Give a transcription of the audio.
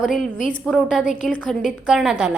वीज पुरवठा देखील खंडित करण्यात आला.